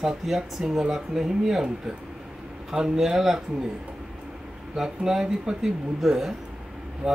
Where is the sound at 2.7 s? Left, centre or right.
Centre.